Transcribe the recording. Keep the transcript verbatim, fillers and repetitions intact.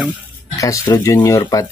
Castro Junior.